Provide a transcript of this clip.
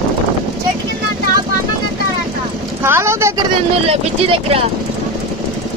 చెట్టు కింద అంట అన్నం తింటారంట. కాలువ దగ్గర తిందులే, బిజ్జి దగ్గర.